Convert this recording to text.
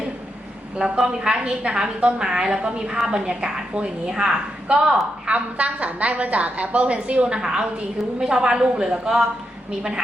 แล้วก็มีพระอาทิตย์นะคะ มีต้นไม้ แล้วก็มีภาพบรรยากาศพวกอย่างนี้ค่ะ ก็ทำสร้างสรรค์ได้มาจาก Apple Pencil นะคะ เอาจริงๆคือไม่ชอบวาดรูปเลย แล้วก็มีปัญหา